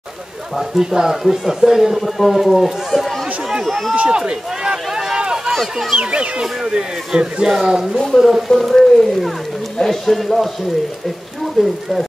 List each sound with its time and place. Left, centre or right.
0.6 s speech: centre
3.9 s a man's voice: right
5.5 s speech: centre
5.9 s a man's voice: right; by 8.5 s centre
8.5 s speech: centre
11.6 s speech: centre